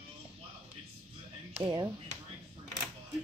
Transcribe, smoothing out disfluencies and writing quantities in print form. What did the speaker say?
Ew.